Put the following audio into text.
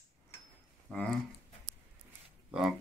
Hein? Donc.